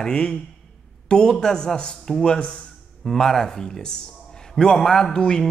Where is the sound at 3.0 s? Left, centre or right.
Centre.